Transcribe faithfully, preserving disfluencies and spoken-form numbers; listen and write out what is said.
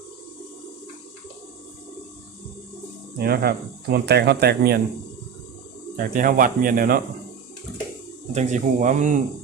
นี่นะครับมันแตกเขาแตกเมียน จากที่เขาวัดเมียนเนี่ยเนาะ มันจังสิฮู้ว่ามัน